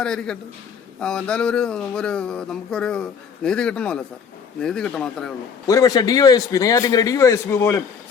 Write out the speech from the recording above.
ഇരിക്കട്ടെ. എന്തായാലും ഒരു നമുക്കൊരു നീതി കിട്ടണമല്ലോ സാർ, നീതി കിട്ടണം, അത്രയേ ഉള്ളൂ. ഒരുപക്ഷെ DYSP, Neyyattinkara DYSP പോലും.